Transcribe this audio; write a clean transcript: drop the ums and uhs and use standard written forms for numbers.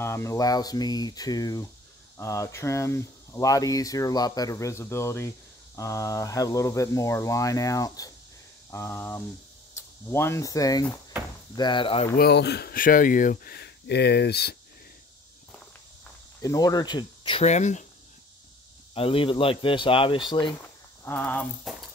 It allows me to trim a lot easier, a lot better visibility, have a little bit more line out. One thing that I will show you is, in order to trim, I leave it like this, obviously.